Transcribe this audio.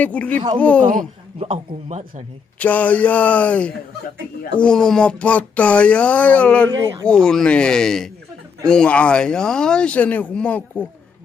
Ko Lipong. Cayay. O no mapatayay a lalokone. O nga'ayay sanay ko mako.